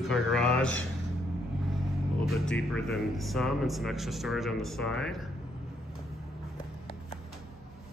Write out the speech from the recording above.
Car garage, a little bit deeper than some, and some extra storage on the side.